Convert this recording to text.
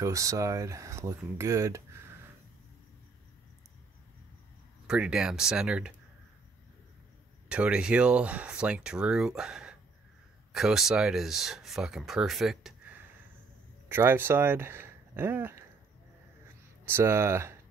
Toe side looking good. Pretty damn centered. Toe to heel, flank to root. Coast side is fucking perfect. Drive side, it's